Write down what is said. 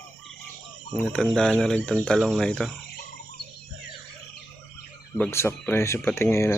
Natanda na rin itong talong na ito. Bagsak presyo pati ngayon.